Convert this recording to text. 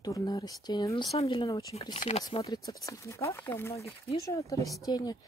Турное растение. Но на самом деле оно очень красиво смотрится в цветниках. Я у многих вижу это растение.